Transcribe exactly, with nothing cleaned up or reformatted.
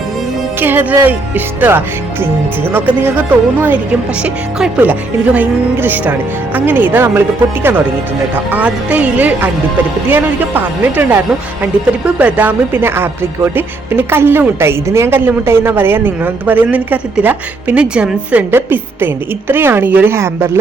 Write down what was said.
ഭയങ്കര ഇഷ്ടമാണ്. ക്രിഞ്ച് എന്നൊക്കെ നിങ്ങൾക്ക് തോന്നുമായിരിക്കും, പക്ഷെ കുഴപ്പമില്ല, എനിക്ക് ഭയങ്കര ഇഷ്ടമാണ്. അങ്ങനെ ഇതാ നമ്മളിത് പൊട്ടിക്കാൻ തുടങ്ങിയിട്ടുണ്ട് കേട്ടോ. ആദ്യത്തെ ഇതിൽ അണ്ടിപ്പരിപ്പ്, ഇത് ഞാൻ ഒരിക്കൽ പറഞ്ഞിട്ടുണ്ടായിരുന്നു. അണ്ടിപ്പരിപ്പ്, ബദാം, പിന്നെ ആപ്രിക്കോട്ട്, പിന്നെ കല്ലുമുട്ടായി. ഇതിന് ഞാൻ കല്ലുമുട്ടായി എന്നാ പറയാ, നിങ്ങളെന്ത് പറയുന്നത് എനിക്കറിയത്തില്ല. പിന്നെ ജെംസ് ഉണ്ട്, പിസ്തയുണ്ട്. ഇത്രയാണ് ഈ ഒരു ഹാമ്പറിൽ.